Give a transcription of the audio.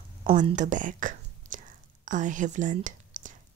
On the back. I have learned.